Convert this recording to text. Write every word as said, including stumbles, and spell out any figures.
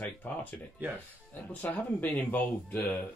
Take part in it. Yes. But I haven't been involved uh,